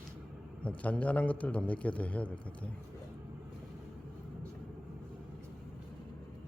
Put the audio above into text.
잔잔한 것들도 몇 개 더 해야 될 것 같아요.